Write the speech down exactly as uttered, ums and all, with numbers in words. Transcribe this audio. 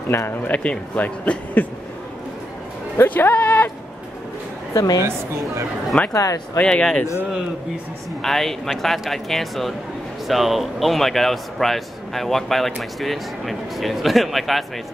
Nah, I can't even flex. Richard! What's up, man? Best school ever. My class. Oh yeah, guys. Love B C C. I my class got canceled, so oh my god, I was surprised. I walked by like my students, I mean students, my classmates.